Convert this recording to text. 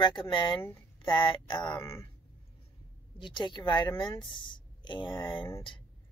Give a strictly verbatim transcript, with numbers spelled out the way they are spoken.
Recommend that um, you take your vitamins and.